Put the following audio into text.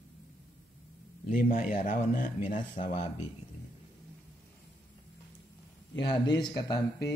Lima yarawna minas sawabi gitu. Ya, hadis katampi.